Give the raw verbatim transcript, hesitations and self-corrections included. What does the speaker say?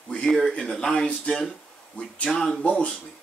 We're here in the Lion's Den with John Mosley.